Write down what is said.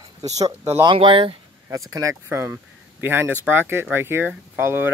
The long wire has to connect from behind the sprocket right here, follow it.